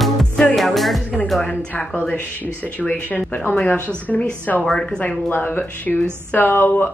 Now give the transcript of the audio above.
So yeah, we are just gonna go ahead and tackle this shoe situation. But oh my gosh, this is gonna be so hard because I love shoes so